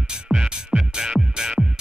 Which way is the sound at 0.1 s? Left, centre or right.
Centre.